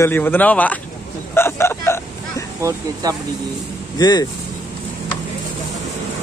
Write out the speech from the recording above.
Mboten apa, Pak? Pot kecap niki. Nggih.